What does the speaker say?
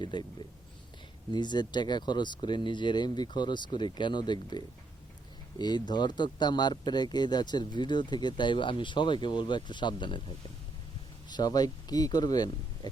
দেখবে? নিজের টাকা খরচ করে, নিজের এমবি খরচ করে কেন দেখবে? এই ধরতক্তা মারপেরেক এই গাছের ভিডিও থেকে। তাই আমি সবাইকে বলবো একটু সাবধানে থাকেন। সবাই কি করবেন?